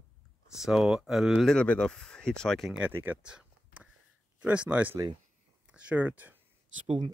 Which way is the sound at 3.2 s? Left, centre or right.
Centre.